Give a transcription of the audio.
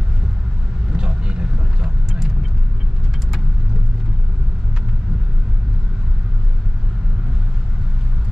จอดนี่เลยดีกว่าจอดข้างใน